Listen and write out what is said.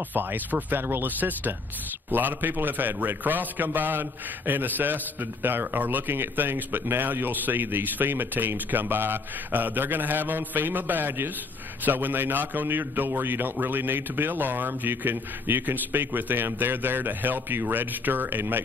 Qualifies for federal assistance. A lot of people have had Red Cross come by and assess, are looking at things, but now you'll see these FEMA teams come by. They're going to have on FEMA badges, so when they knock on your door, you don't really need to be alarmed. You can speak with them. They're there to help you register and make